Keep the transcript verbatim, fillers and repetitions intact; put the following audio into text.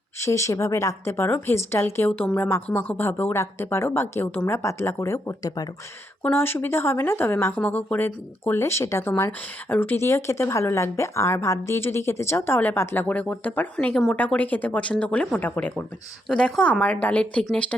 সে সেভাবে রাখতে পারো। ভেজ ডাল কেউ তোমরা মাখো মাখোভাবেও রাখতে পারো বা কেউ তোমরা পাতলা করেও করতে পারো, কোনো অসুবিধা হবে না। তবে মাখো মাখো করে করলে সেটা তোমার রুটি দিয়ে খেতে ভালো লাগবে, আর ভাত দিয়ে যদি খেতে চাও তাহলে পাতলা করে করতে পারো। অনেকে মোটা করে খেতে পছন্দ করলে মোটা করে করবে। তো দেখো আমার ডালের থিকনেসটা।